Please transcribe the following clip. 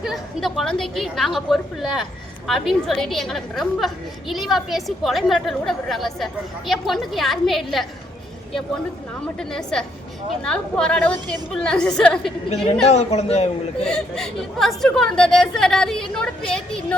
இந்த குழந்தைக்கு நாங்கள் பொறுப்பு இல்லை அப்படின்னு சொல்லிட்டு எங்களை ரொம்ப இழிவாக பேசி கொலை மிரட்டல் கூட விடுறாங்க சார். என் பொண்ணுக்கு யாருமே இல்லை. என் பொண்ணுக்கு நான் மட்டும்தான் சார். என்னால் போராடவும் தெம்பு இல்லை சார். இது ரெண்டாவது குழந்தையா உங்களுக்கு? ஃபர்ஸ்ட் குழந்தை தான் சார். அது என்னோட பேத்தி. இன்னொரு.